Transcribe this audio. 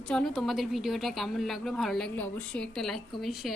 চলো, তোমাদের ভিডিওটা কেমন লাগলো, ভালো লাগলে অবশ্যই একটা like, comment, share.